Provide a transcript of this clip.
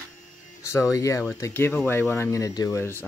So yeah, with the giveaway, what I'm going to do is